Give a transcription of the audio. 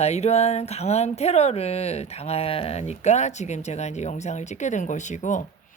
이러한 강한 테러를 당하니까 지금 제가 이제 영상을 찍게 된 것이고.